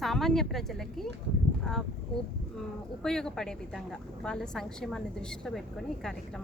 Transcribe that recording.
సామాన్య ప్రజలకి ఉపయోగపడే విధంగా వాళ్ళ సంక్షేమాన్ని దృష్టిలో పెట్టుకొని ఈ కార్యక్రమం.